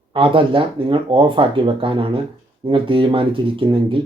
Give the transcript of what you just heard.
അതല്ല, നിങ്ങൾ ഓഫാക്കി വെക്കാനാണ് നിങ്ങൾ തീരുമാനിച്ചിരിക്കുന്നതെങ്കിൽ.